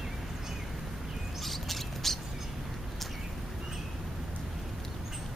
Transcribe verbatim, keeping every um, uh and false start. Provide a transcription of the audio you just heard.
(no speech)